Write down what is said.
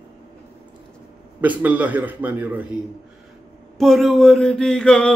Bismillahir Rahmanir Rahim. Parwardigar.